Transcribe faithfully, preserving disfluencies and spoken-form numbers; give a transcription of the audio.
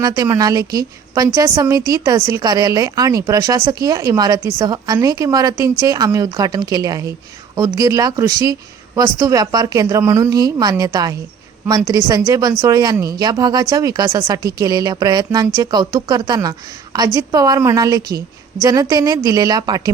ते म्हणाले की, पंचायत समिती, तहसील कार्यालय आणि प्रशासकीय इमारतीसह अनेक इमारतींचे आम्ही उद्घाटन केले आहे. उदगीरला कृषी वस्तू व्यापार केंद्र म्हणूनही मान्यता आहे. मंत्री संजय बनसोडे यांनी या भागाच्या विकासासाठी केलेल्या प्रयत्नांचे कौतुक करताना अजित पवार म्हणाले की, जनतेने दिलेला पाठिंबा.